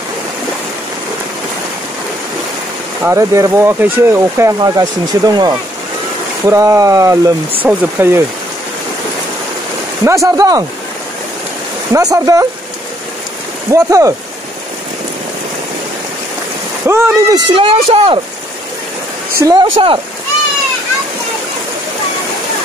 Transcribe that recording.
आरो देरबावाखैसो, अखाया हागासिनोसो दङ, फुरा लोमसावजोबखायो। ना सारदों? ना सारदों? बहाथो? नैबे सिलायाव सार, सिलायाव सार।